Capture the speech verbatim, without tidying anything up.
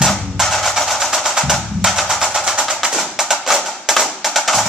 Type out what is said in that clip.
(no speech)